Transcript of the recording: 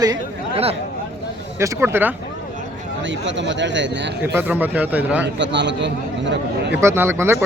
ಅಣ್ಣ, ಎಷ್ಟು ಕೊಡ್ತೀರಾ? ಅಣ್ಣ, 29 ಹೇಳ್ತಾ ಇದ್ನೆ. 29 ಹೇಳ್ತಾ ಇದ್ದೀರಾ? 24 ಬಂದರೆ. 24 ಬಂದರೆ.